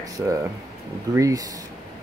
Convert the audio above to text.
Grease.